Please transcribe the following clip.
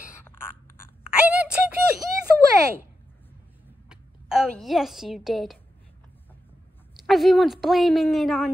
I didn't take your ears away. Oh, yes, you did. Everyone's blaming it on